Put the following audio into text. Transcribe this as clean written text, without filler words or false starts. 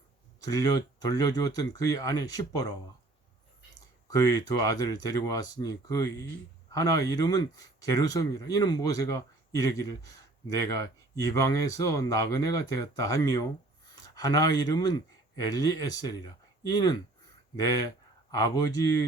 돌려주었던 그의 아내 십보라와 그의 두 아들을 데리고 왔으니 그 하나 이름은 게르솜이라. 이는 모세가 이르기를 내가 이방에서 나그네가 되었다 함이요, 하나 이름은 엘리에셀이라. 이는 내 아버지.